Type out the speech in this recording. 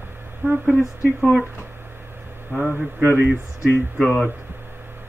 Christy Cot. Christy Cot.